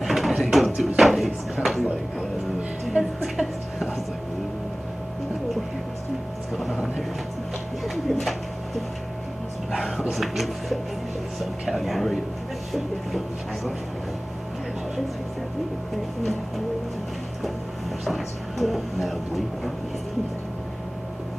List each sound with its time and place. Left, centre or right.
0.0 s music: centre
0.4 s a sound: centre
3.0 s music: centre
6.5 s vehicle: centre
7.8 s pigeon: centre
9.8 s a sound: centre
18.0 s music: centre